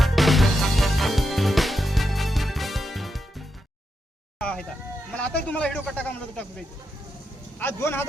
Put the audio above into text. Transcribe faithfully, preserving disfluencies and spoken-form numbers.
आहे का? मला आता तुम्हाला व्हिडिओ टाका म्हणलं तर टाकू द्यायचं. आज दोन हजार.